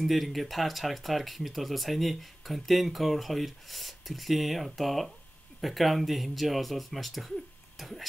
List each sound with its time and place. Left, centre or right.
0.0 s speech: centre